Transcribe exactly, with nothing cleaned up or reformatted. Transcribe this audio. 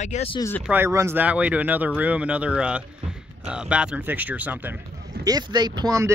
My guess is it probably runs that way to another room, another uh, uh, bathroom fixture or something. If they plumbed it.